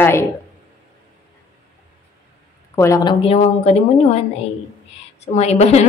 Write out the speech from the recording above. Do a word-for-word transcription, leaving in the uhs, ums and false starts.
Kung wala ka na ginawang kademonyuhan ay sa mga iba na.